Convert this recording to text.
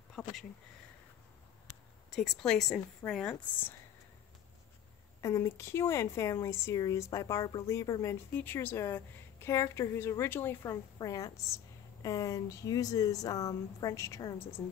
Publishing. Takes place in France. And the McKeowen Family series by Barbara Lieberman features a character who's originally from France and uses French terms as in